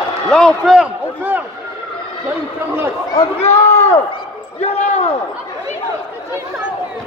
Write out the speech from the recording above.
Là, on ferme, on ferme. Saïd, ferme l'axe. Adrien, viens là.